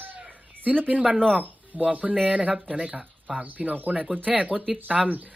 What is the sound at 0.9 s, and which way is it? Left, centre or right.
Speech, right.